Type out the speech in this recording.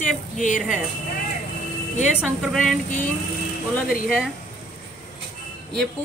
घेर है। ये शंकर ब्रांड की वो लग रही है। ये।